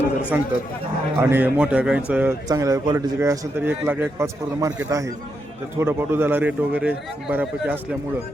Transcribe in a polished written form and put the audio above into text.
हजार सांगतात आणि मोठ्या गाईचं, चांगल्या क्वालिटीची गाय असेल तर 1 लाख 1.5 पर्यंत मार्केट आहे. तर थोडंफार दुधाला रेट वगैरे बऱ्यापैकी असल्यामुळं.